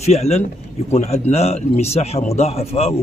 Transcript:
فعلا يكون عندنا المساحة مضاعفة.